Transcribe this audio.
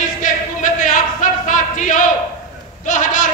के कुंभ के आप सब साक्षी हो। 2000।